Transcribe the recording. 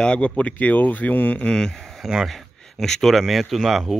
Água porque houve um estouramento na rua.